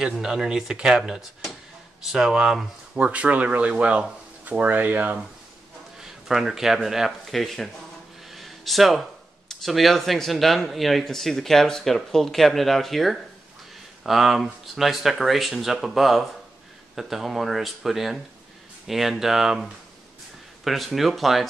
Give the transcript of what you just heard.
Hidden underneath the cabinets. So works really, really well for undercabinet application. So some of the other things been done, you know, you can see the cabinets. Got a pulled cabinet out here. Some nice decorations up above that the homeowner has put in, and put in some new appliances.